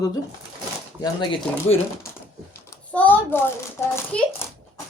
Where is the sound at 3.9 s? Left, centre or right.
Centre.